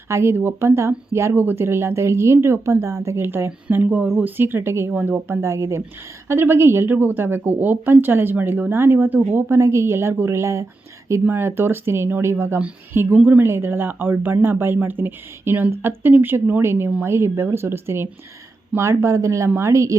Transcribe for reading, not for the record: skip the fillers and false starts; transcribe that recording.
ಹಾಗೆ ಇದು ಒಪ್ಪಂದ ಯಾರಿಗೂ ಗೊತ್ತಿರಲಿಲ್ಲ ಅಂತ ಹೇಳಿ, ಏನು ರೀ ಒಪ್ಪಂದ ಅಂತ ಕೇಳ್ತಾರೆ. ನನಗೂ ಅವ್ರಿಗೂ ಸೀಕ್ರೆಟಾಗಿ ಒಂದು ಒಪ್ಪಂದ ಆಗಿದೆ, ಅದ್ರ ಬಗ್ಗೆ ಎಲ್ರಿಗೂ ಗೊತ್ತಾಗಬೇಕು. ಓಪನ್ ಚಾಲೆಂಜ್ ಮಾಡಿದ್ಲು. ನಾನಿವತ್ತು ಓಪನಾಗಿ ಎಲ್ಲರಿಗೂ ಇದು ತೋರಿಸ್ತೀನಿ ನೋಡಿ. ಇವಾಗ ಈ ಗುಂಗುರು ಮೇಲೆ ಇದ್ದಾಳಲ್ಲ, ಅವಳು ಬಣ್ಣ ಬಯಲು ಮಾಡ್ತೀನಿ. ಇನ್ನೊಂದು 10 ನಿಮಿಷಕ್ಕೆ ನೋಡಿ ನೀವು ಮೈಲಿ ಬೆವರು ಸುರಿಸ್ತೀನಿ. ಮಾಡಬಾರ್ದನ್ನೆಲ್ಲ ಮಾಡಿ.